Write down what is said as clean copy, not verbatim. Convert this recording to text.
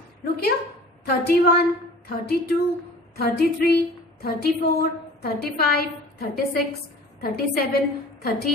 Look here, 31, 32, 33, 34, 35, 36, 37, 38.